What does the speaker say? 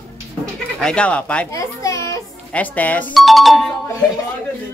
Ay, ikaw ah, 5. Estes. Estes.